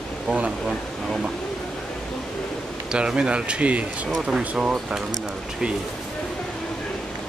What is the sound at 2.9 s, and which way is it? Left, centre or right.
Speech, centre.